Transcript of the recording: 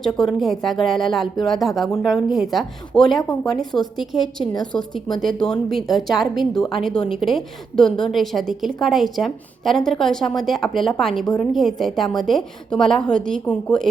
करून घ्यायचा, गळ्याला लाल पिवळा धागा गुंडाळून घ्यायचा. ओल्या कुंकवाने स्वस्तिक हे चिन्ह, स्वस्तिकमध्ये 4 बिंदू आणि दोन्हीकडे 2-2 रेषा देखील काढायच्या. त्यानंतर कळशामध्ये आपल्याला पाणी भरून घ्यायचं आहे. त्यामध्ये तुम्हाला हळदी कुंकू.